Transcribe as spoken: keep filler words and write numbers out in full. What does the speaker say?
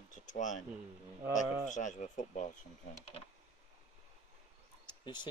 Intertwined, Mm. Like the size of a football sometimes. But These.